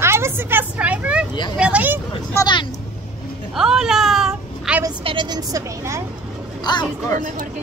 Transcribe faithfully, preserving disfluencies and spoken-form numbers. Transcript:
I was the best driver? Yeah, yeah, Really? Hold on. Hola. I was better than Savannah. Ah, of course.